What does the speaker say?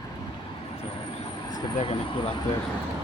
তো আজকে দেখেন একটু রাতের।